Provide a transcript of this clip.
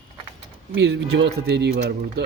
Bir cıvata deliği var burada.